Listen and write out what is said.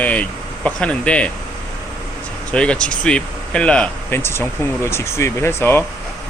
육박하는데, 저희가 직수입 헬라 벤츠 정품으로 직수입을 해서.